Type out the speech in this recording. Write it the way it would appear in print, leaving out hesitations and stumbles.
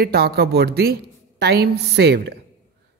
Talk about the time saved.